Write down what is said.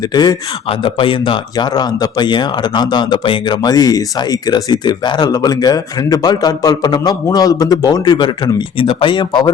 வந்துட்டு அந்த பையன் தான். யாரா அந்த பையன்? அட நான் தான் அந்த பையங்கிற மாதிரி சாய்க்கு ரசித்து வேற லெவலுங்க. 2 பால் டாட் பால் பண்ணோம்னா மூணாவது வந்து பவுண்டரி விரட்டணும். இந்த பையன் பவர்.